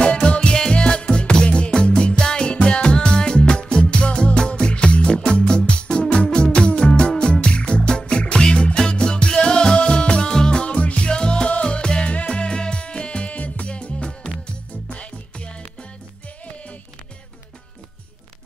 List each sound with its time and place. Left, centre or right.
0.0 s music: left
10.7 s music: left